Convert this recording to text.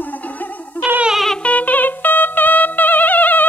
(no speech)